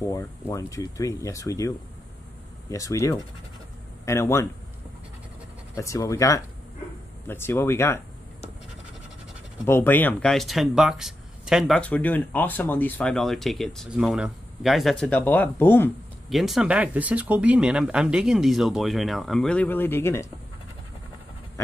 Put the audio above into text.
4, 1, 2, 3. Yes, we do. Yes, we do. And a 1. Let's see what we got. Let's see what we got. Bo bam. Guys, 10 bucks. 10 bucks. We're doing awesome on these $5 tickets. Mona. Guys, that's a double up. Boom. Getting some back. This is cool bean, man. I'm digging these little boys right now. I'm really, really digging it.